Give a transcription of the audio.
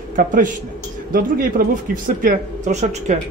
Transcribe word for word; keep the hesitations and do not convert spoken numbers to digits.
Kapryśny. Do drugiej probówki wsypię troszeczkę.